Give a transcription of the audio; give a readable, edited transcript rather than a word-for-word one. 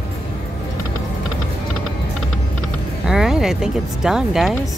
All right, I think it's done, guys.